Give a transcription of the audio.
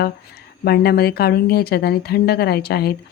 भांड्यामध्ये काढून घ्यायच्या आहेत आणि थंड करायच्या आहेत.